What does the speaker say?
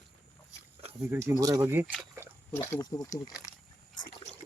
इकडे शिंबूर आहे बघ. बघ, बघ, बघ, बघ.